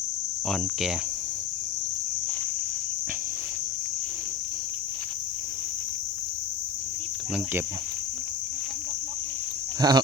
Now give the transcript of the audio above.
อ่อนแก่ กำลังเก็บ